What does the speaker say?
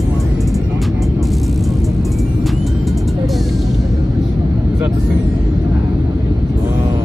Is that the city?